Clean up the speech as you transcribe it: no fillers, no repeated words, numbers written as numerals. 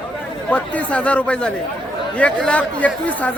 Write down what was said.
32,000 रुपये झाले. 1,21,000.